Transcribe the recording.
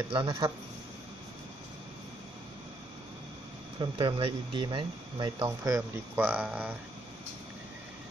ร็จแล้วนะครับ เพิ่มเติมอะไรอีกดีไหม ไม่ต้องเพิ่มดีกว่า